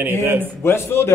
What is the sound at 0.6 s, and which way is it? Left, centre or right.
Speech, left.